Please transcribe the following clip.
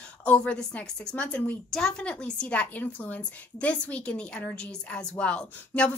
over this next 6 months. And we definitely see that influence this week in the energies as well. Now,